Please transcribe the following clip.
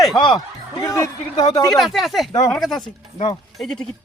হ্যাঁ, টিকিট দাও, টিকিট দাও, দাও। টিকিট আছে, আছে। দাও। আমার কাছে আছে। দাও। এই যে টিকিট।